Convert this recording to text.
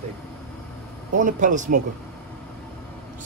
On the pellet smoker.